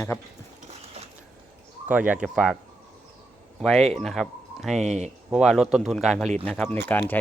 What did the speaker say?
นะครับ ก็อยากจะฝาก ไว้นะครับ ให้เพราะว่าลดต้นทุนการผลิตนะครับ ในการใช้